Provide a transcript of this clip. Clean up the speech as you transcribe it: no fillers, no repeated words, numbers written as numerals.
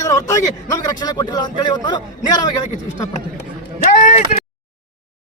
ಹೊರತಾಗಿ ನಮಗೆ ರಕ್ಷಣೆ ಕೊಟ್ಟಿಲ್ಲ ಅಂತೇಳಿ ಇವತ್ತು ನಾನು ನೇರವಾಗಿ ಹೇಳಕ್ಕೆ ಇಷ್ಟಪಡ್ತೀನಿ.